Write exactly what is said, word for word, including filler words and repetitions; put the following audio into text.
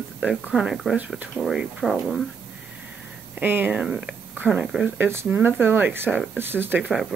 A chronic respiratory problem, and chronic, it's nothing like cystic fibrosis.